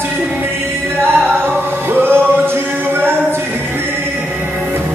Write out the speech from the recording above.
Me now, won't you empty me?